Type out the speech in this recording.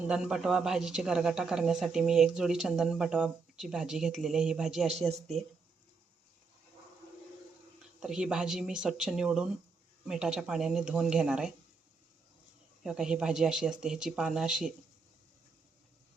चंदन बटवा भाजीची गरगटा करण्यासाठी मी एक जोडी चंदन बटवाची भाजी घेतलेली आहे. ही भाजी अशी असते. तर ही भाजी मी स्वच्छ निवडून मिठाच्या पाण्याने धुवून घेणार आहे. हे बघा, ही भाजी अशी असते. ह्याची पानं अशी.